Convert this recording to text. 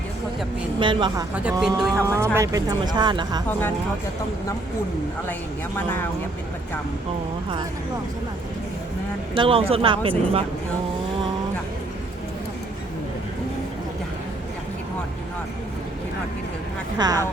เยอะเขาจะเป็น แม่นบ่ค่ะ เขาจะเป็นโดยธรรมชาติ อ๋อเป็นธรรมชาติเหรอคะ เพราะงั้นเขาจะต้องน้ำอุ่นอะไรอย่างเงี้ยมะนาวเงี้ยเป็นประจำ อ๋อค่ะ นักร้องส่วนมาก นักร้องส่วนมากเป็นบ่อ๋อ จ้ะจ้ะจ้ะคิดฮอดคิดฮอดคิดฮอดคิดถึงฮัก ค่ะ เรา